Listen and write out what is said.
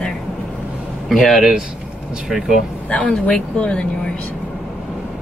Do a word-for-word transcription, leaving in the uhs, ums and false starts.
There. Yeah, it is. That's pretty cool. That one's way cooler than yours.